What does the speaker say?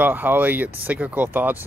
About how I get cyclical thoughts.